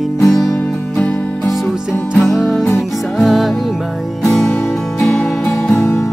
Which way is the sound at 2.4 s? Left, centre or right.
Centre.